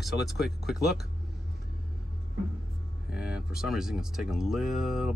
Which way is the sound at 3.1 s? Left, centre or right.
Centre.